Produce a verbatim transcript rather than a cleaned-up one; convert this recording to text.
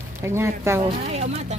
พญาเต่า เอามาตั้ง